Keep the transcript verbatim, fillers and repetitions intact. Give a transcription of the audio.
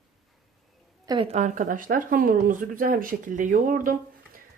Evet arkadaşlar, hamurumuzu güzel bir şekilde yoğurdum.